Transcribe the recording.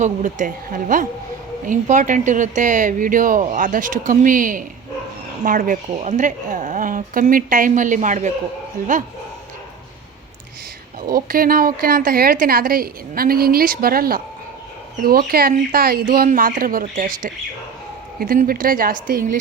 ಹೋಗ್ಬಿಡುತ್ತೆ ಅಲ್ವಾ? ಇಂಪಾರ್ಟೆಂಟ್ ಇರುತ್ತೆ ವಿಡಿಯೋ, ಆದಷ್ಟು ಕಮ್ಮಿ ಮಾಡಬೇಕು, ಅಂದರೆ ಕಮ್ಮಿ ಟೈಮಲ್ಲಿ ಮಾಡಬೇಕು ಅಲ್ವಾ? ಓಕೆನಾ ಓಕೆನಾ ಅಂತ ಹೇಳ್ತೀನಿ, ಆದರೆ ನನಗೆ ಇಂಗ್ಲೀಷ್ ಬರಲ್ಲ. ಇದು ಓಕೆ ಅಂತ ಇದು ಒಂದು ಮಾತ್ರ ಬರುತ್ತೆ ಅಷ್ಟೇ. ಇದನ್ನು ಬಿಟ್ಟರೆ ಜಾಸ್ತಿ ಇಂಗ್ಲೀಷ್.